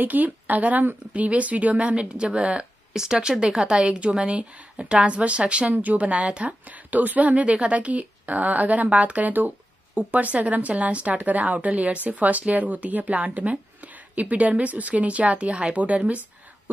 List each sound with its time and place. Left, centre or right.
0.0 s speech: right